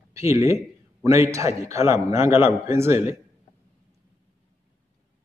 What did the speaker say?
Pili, unahitaji kalamu na angalau penseli.